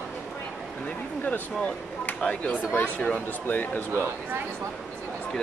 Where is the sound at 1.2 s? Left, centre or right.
Left.